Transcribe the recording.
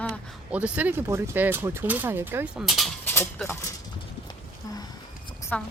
어제 쓰레기 버릴 때 거기 종이 사이에 껴있었나 봐. 없더라. 아, 속상.